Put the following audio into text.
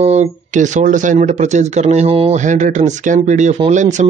के sold assignment purchase करने हो, hand written scan PDF online.